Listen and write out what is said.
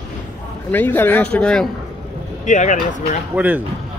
I mean, you got an Instagram? Yeah, I got an Instagram. What is it?